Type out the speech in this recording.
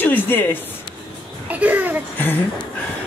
Who's this?